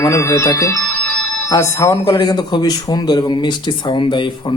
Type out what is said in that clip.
মানের হয়ে থাকে। আর সাউন্ড কোয়ালিটি কিন্তু খুবই সুন্দর এবং মিষ্টি সাউন্ড দেয় এই ফোন।